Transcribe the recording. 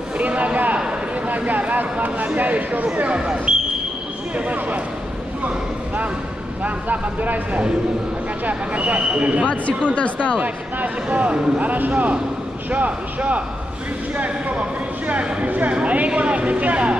Три нога, раз, два нога, еще руку добавь. Еще выше. Там, подбирайся. Покачай, покачай, покачай. 20 секунд осталось. 15 секунд. Хорошо. Еще, еще. Встречай, Тёма, встречай, встречай. Проигрывай, Никита.